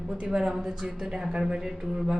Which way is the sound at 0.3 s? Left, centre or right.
Centre.